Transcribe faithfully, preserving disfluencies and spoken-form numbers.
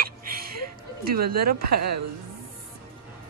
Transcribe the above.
Do a little pose.